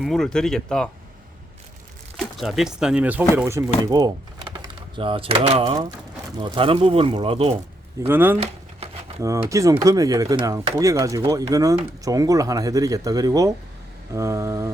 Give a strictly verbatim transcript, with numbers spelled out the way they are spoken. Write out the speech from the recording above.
선물을 드리겠다. 자, 빅스타님의 소개로 오신 분이고, 자, 제가 뭐 다른 부분은 몰라도 이거는 어, 기존 금액에 그냥 포개 가지고 이거는 좋은 걸로 하나 해드리겠다. 그리고 어,